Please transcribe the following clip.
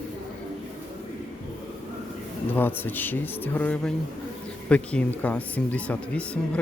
26 гривень. Пекінка 78 гривень.